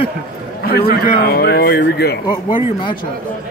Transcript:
Here we go. Oh, here we go. What are your matchups?